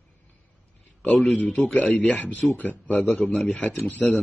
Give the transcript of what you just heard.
قول يضبطوك أي ليحبسوك، وهذا ذكر ابن أبي حاتم مسندا.